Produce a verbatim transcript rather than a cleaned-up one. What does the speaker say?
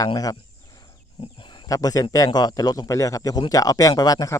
นะครับ ถ้าเปอร์เซ็นต์แป้งก็จะลดลงไปเรื่อยครับเดี๋ยวผมจะเอาแป้งไปวัดนะครับ